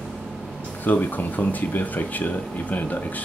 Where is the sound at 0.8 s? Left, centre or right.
Left.